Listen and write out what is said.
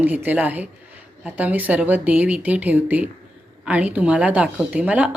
घेतलेला आहे. आता मी सर्व देव इथे ठेवते आणि तुम्हाला दाखवते. मला.